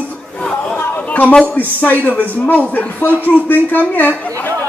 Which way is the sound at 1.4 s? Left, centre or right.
Left.